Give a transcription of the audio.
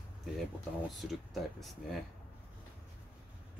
ボタンをするタイプですね。